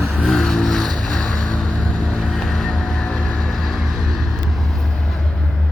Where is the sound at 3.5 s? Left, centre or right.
Centre.